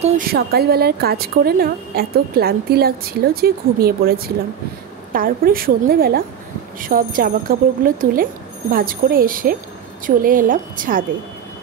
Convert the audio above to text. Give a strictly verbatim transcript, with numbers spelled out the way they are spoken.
তো সকালবেলার কাজ করে না এত ক্লান্তি লাগছিল যে ঘুমিয়ে পড়েছিলাম। তারপরে সন্ধেবেলা সব জামা কাপড়গুলো তুলে ভাঁজ করে এসে চলে এলাম ছাদে।